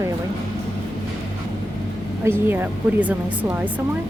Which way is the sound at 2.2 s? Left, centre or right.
Centre.